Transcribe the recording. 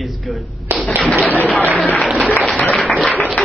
Is good.